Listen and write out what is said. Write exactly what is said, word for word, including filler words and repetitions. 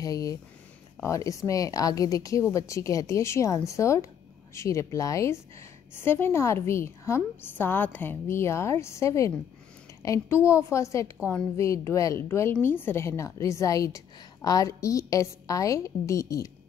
है ये। और इसमें आगे देखिए वो बच्ची कहती है, she answered, she replies, seven are we, हम सात हैं, we are seven, and two of us at Conway dwell. Dwell means रहना, reside, R E S I D E.